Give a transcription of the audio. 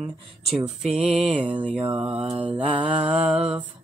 To feel your love.